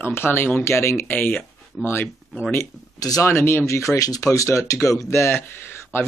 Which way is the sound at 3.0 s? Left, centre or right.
Left.